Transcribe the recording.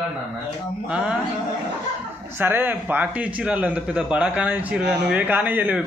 సరే పార్టీ ఇచ్చిర్రు వాళ్ళు, అంత పెద్ద బడా కానే ఇచ్చిర్రు, నువ్వే కానే చేయలేవు.